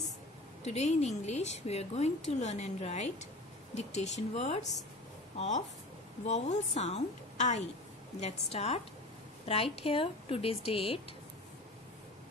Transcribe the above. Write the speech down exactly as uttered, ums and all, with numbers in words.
Today in English we are going to learn and write dictation words of vowel sound I. Let's start. Write here today's date.